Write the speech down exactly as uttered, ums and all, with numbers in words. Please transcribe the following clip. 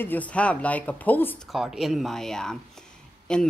Just have like a postcard in my uh, in.